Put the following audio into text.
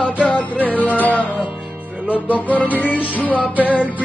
τα τρελά. Θέλω το κορμί σου απέλπιστα.